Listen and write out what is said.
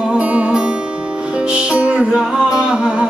释然。